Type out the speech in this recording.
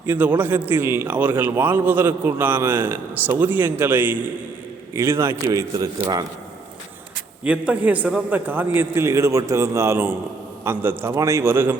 இந்த உலகத்தில் அவர்கள் வாழ்வதற்குண்டான சௌரியங்களை எளிதாக்கி வைத்திருக்கிறான். எத்தகைய சிறந்த காரியத்தில் ஈடுபட்டிருந்தாலும் அந்த தவணை வருகின்ற.